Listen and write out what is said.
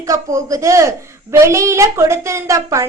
போகுது. வெளியில கொடுத்திருந்த பணம்.